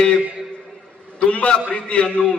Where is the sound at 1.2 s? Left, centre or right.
Left.